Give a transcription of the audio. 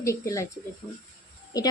দেখতে লাগছে দেখুন। এটা।